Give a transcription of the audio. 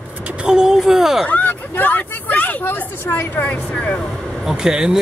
Pull over. I think we're supposed to try and drive through. Okay, and